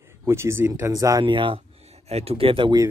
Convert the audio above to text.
which is in Tanzania, together with